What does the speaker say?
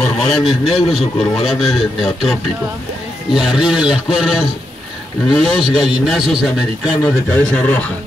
Cormoranes negros o cormoranes de neotrópico. Y arriba en las cuerdas, los gallinazos americanos de cabeza roja.